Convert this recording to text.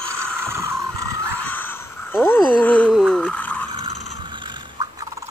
Ooh.